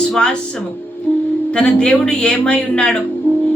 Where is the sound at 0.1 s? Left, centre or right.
Centre.